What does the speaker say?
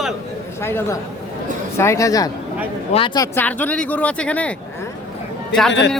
60,000। ও আচ্ছা, চারজনেরই গরু আছে এখানে? চারজনের।